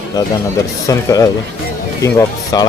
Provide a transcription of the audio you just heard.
દાદાના દર્શન કરાવું, કિંગ ઓફ શાળા.